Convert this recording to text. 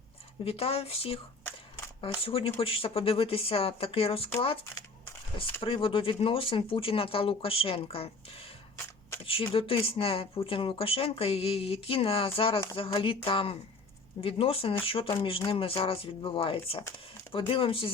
Вітаю всіх! Сьогодні хочеться подивитися такий розклад з приводу відносин Путіна та Лукашенка. Чи дотисне Путін Лукашенка і які на зараз взагалі там відносини, що там між ними зараз відбувається. Подивимося.